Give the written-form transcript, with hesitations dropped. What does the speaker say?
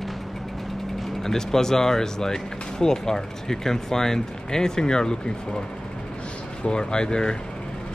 And this bazaar is like full of art. You can find anything you are looking for either.